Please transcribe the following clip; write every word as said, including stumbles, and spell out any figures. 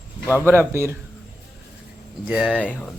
બાબરા પીર, જય હો.